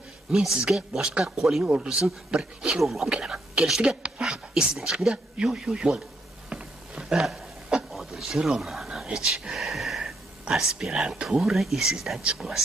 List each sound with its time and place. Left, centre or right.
0.3 s speech: centre
1.6 s speech: centre
2.8 s speech: centre
6.5 s a sound: centre
8.9 s whispering: centre
10.5 s speech: centre